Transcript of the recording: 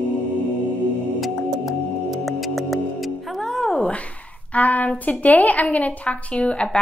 Hello! Today I'm going to talk to you about